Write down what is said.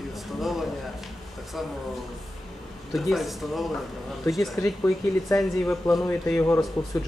Встановлення, так само інтерфейс встановлення програмного. Тоді скажіть, по якій ліцензії ви плануєте його розповсюджувати?